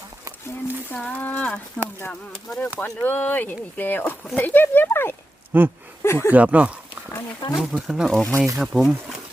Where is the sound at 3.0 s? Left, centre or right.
Left.